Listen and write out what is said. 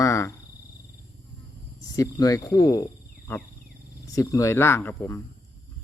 มา10หน่วยคู่ครับ10หน่วยล่างครับผม